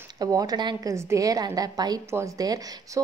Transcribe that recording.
A water tank is there and a pipe was there. So